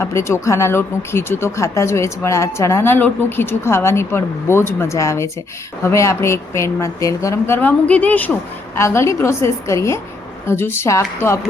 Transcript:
આપણે ચોખાના લોટનું ખીચું તો ખાતા જ હોઈએ છે, પણ આ ચણાના લોટનું ખીચું ખાવાની પણ બહુ જ મજા આવે છે. હવે આપણે એક પેનમાં તેલ ગરમ કરવા મૂકી દઈશું. આગળની પ્રોસેસ કરીએ. હજુ શાક તો આપણું.